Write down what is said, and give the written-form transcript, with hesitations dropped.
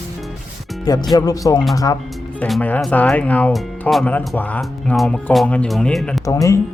เปรียบเทียบรูปทรงนะครับ แสงมาจากด้านซ้ายเงาทอดมาด้านขวา เงามากองกันอยู่ตรงนี้ตรงนี้